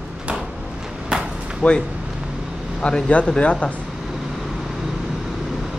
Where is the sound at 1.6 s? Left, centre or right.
Left.